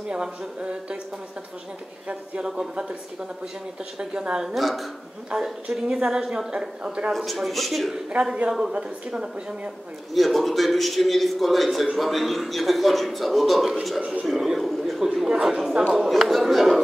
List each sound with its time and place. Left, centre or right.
0.0 s speech: right
2.4 s a woman's voice: centre
4.0 s speech: right
4.6 s a man's voice: centre
5.3 s a woman's voice: centre
7.1 s a man's voice: centre
8.2 s a man's voice: right
8.5 s a woman's voice: centre
10.1 s a man's voice: centre
14.2 s a sound: centre
15.2 s a woman's voice: centre
16.0 s a man's voice: centre